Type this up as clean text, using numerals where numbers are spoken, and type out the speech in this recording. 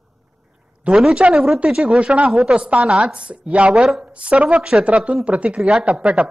धोनीच्या निवृत्तीची घोषणा होत असतानाच यावर सर्व क्षेत्रातून प्रतिक्रिया टप्प्याटप्प्याने.